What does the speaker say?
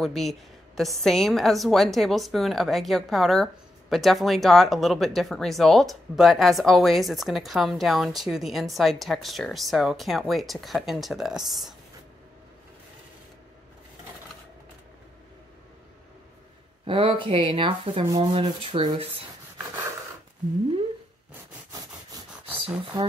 Would be the same as 1 tablespoon of egg yolk powder, but definitely got a little bit different result. But as always, it's going to come down to the inside texture. So can't wait to cut into this. Okay, now for the moment of truth. So far,